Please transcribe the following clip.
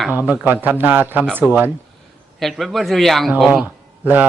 อ๋อเมื่อก่อนทำนาทำสวน เห็ดไปเพื่อทุกอย่างผม อ๋อเหรอ